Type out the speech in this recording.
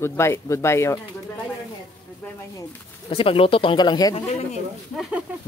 Goodbye, goodbye. Goodbye your head. Goodbye my head. Kasi pagluto, tanggal ang head. Tanggal ang head.